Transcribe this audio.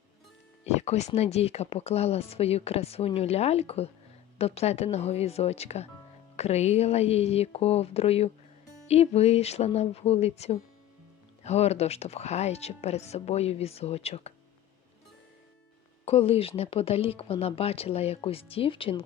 Якось Надійка поклала свою красуню ляльку до плетеного візочка, вкрила її ковдрою і вийшла на вулицю, гордо штовхаючи перед собою візочок. Коли ж неподалік вона бачила якусь дівчинку,